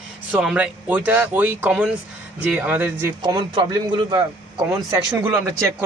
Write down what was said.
So আমরা ওই common যে আমাদের যে কমন প্রবলেমগুলো বা কমন সেকশনগুলো আমরা চেক।